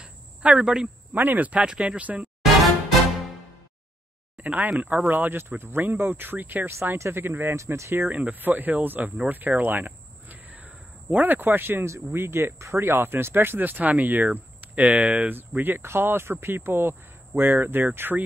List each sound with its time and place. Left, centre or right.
0.0 s a sound: centre
1.1 s speech: right
1.5 s speech: right
2.6 s music: centre
4.4 s speech: right
7.0 s speech: right
7.5 s speech: right
8.1 s speech: right
9.3 s caw: right
11.8 s speech: right
12.8 s speech: right